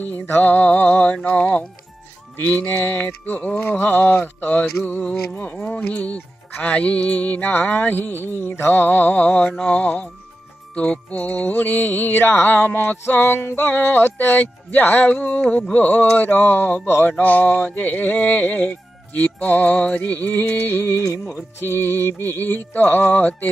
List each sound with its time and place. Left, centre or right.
0.0 s music: left
5.3 s speech: centre
5.8 s music: left
9.7 s speech: centre
10.7 s music: centre